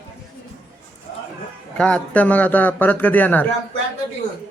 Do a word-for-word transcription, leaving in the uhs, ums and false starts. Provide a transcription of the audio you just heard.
का आत्ता मग आता परत कधी येणार?